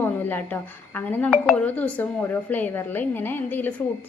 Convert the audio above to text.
തോന്നില്ല കേട്ടോ. അങ്ങനെ നമുക്ക് ഓരോ ദിവസവും ഓരോ ഫ്ലേവറിൽ ഇങ്ങനെ എന്തെങ്കിലും ഫ്രൂട്ട്.